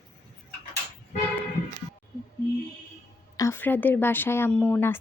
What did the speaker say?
আফরাদের বাসায় আম্মু।